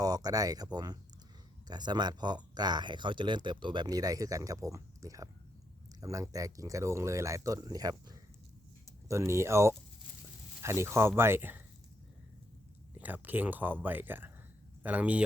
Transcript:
อก็ได้ครับผม ก็สามารถเพาะกล้าให้เขาเจริญเติบโตแบบนี้ได้คือกันครับผมนี่ครับ กำลังแตกกิ่งกระโดงเลยหลายต้นนี่ครับ ต้นนี้เอา อันนี้ครอบไว้ นี่ครับเข่งครอบไว้ก็ กำลังมี